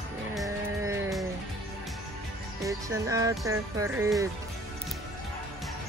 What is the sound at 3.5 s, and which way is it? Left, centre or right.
Speech, centre.